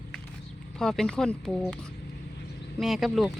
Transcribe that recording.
พ่อเป็นคนปลูก แม่กับลูก